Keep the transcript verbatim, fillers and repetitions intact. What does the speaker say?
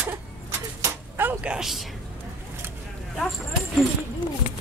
Oh gosh. Gosh,